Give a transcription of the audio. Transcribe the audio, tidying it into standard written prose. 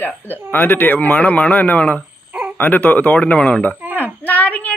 അതിന്റെ മണം എന്നാ വേണം? അതിന്റെ തോടിന്റെ മണം ഉണ്ടോ? നാരങ്ങ.